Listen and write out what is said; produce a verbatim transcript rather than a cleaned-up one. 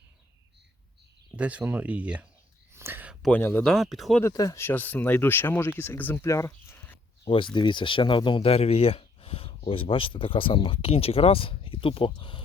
Десь воно і є. Поняли, да? Підходите. Зараз знайду ще, може, якийсь екземпляр. Ось, дивіться, ще на одному дереві є. Ось, бачите, така сама. Кінчик раз і тупо.